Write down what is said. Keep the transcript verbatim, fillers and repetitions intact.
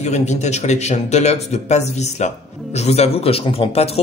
Figurine Vintage Collection Deluxe de Paz Vizsla. Je vous avoue que je comprends pas trop.